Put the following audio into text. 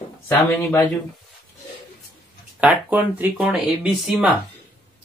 સામેની બાજુ. કાટકોણ ત્રિકોણ ABC માં.